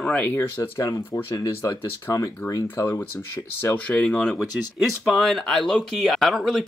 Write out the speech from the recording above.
Right here, so that's kind of unfortunate. It is like this comic green color with some cel shading on it, which is fine. I low-key, I don't really